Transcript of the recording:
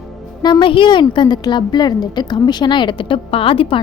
நம்ம ஹீரோயினுக்கு அந்த கிளப்ல இருந்துட்டு கமிஷனாக எடுத்துட்டு பாதி பணம்.